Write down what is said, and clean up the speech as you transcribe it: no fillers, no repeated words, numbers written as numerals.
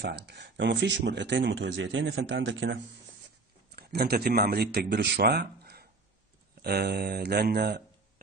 فعال. لو مفيش مرآتين متوازيتين فأنت عندك هنا لن تتم عملية تكبير الشعاع، لأن.